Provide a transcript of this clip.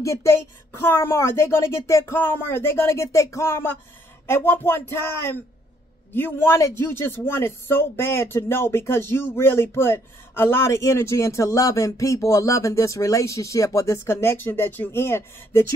Get their karma? Are they going to get their karma? Are they going to get their karma? At one point in time, you just wanted so bad to know, because you really put a lot of energy into loving people or loving this relationship or this connection that you're in, that you